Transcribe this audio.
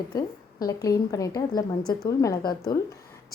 எடுத்து நல்லா க்ளீன் பண்ணிவிட்டு அதில் மஞ்சத்தூள், மிளகாத்தூள்,